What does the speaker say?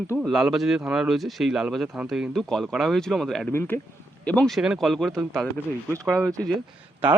কিন্তু লালবাজার যে থানা রয়েছে সেই লালবাজার থানা থেকে কিন্তু কল করা হয়েছিল আমাদের অ্যাডমিনকে, এবং সেখানে কল করে তাদের কাছে রিকোয়েস্ট করা হয়েছে যে তারা।